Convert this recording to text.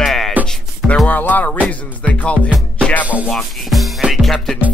Badge. There were a lot of reasons they called him Jabberwocky, and he kept in